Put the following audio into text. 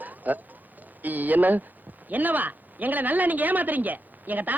என்ன? என்னவா, எங்களை நல்லா நீங்க ஏமாத்துறீங்க. எங்க.